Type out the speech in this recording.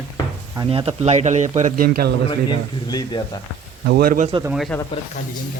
आणि आता लाईट आले, परत गेम खेळायला बसले इथं. फिरली ते आता. वर बसलो होतं मग आता परत खाली गेम.